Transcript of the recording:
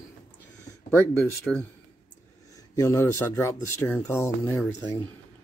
Brake booster. You'll notice I dropped the steering column and everything.